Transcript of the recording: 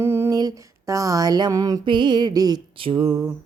താലം പിടിച്ചു.